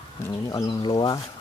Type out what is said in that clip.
Ini on loa.